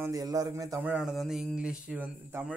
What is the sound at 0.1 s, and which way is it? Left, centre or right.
Speech, right.